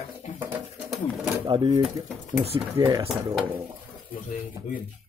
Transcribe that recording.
Tadi musik jazz, aduh. Mau saya yang gituin.